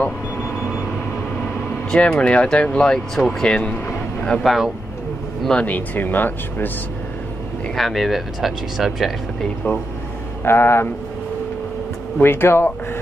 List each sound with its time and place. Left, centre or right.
1.9 s speech: centre
3.2 s speech: centre
3.4 s speech: centre
4.4 s speech: centre
5.5 s speech: left
7.7 s speech: centre
9.6 s speech: left
12.2 s speech: left